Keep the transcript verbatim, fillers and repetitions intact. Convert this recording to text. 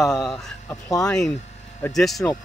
Uh, applying additional